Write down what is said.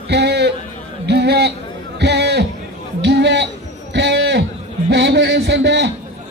Kawo giwa, kawo giwa, kawo bahagon 'yan sanda.